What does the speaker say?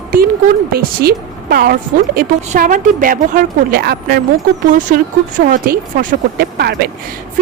3 গুণ বেশি পাওয়ারফুল এবং সাবানটি ব্যবহার করলে আপনার মুখ ও পুরো শরীর খুব সহজেই ফর্সা করতে পারবেন।